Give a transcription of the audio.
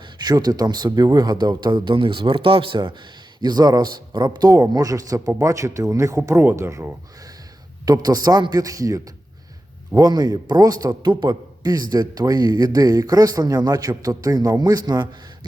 Що ти там собі вигадав та до них звертався, і зараз раптово можеш це побачити у них у продажу. Тобто сам підхід. Вони просто тупо піздять твої ідеї і креслення, начебто ти навмисно.